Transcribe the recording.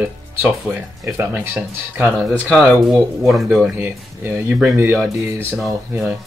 software, if that makes sense. That's kind of what I'm doing here. You know, you bring me the ideas and I'll, you know,